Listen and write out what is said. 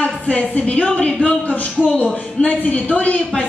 Акция «Соберем ребенка в школу» на территории.